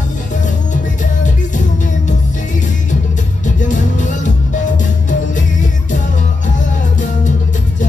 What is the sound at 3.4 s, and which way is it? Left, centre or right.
Music, left.